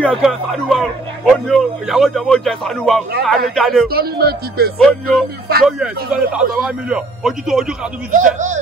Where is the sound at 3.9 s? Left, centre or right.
Right.